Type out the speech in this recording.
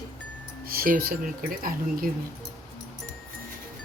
शेव सगळीकडे घालून घेऊया.